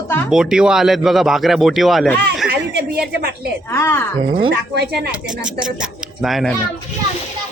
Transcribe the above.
बोटीवा आल्यात बघा, भाकऱ्या बोटीवा आल्यात. खाली ते बियरच्या बाटल्या आहेत. हम्म? दाखवायच्या नाही, ते नंतरच दाखव. नाही नाही नाही.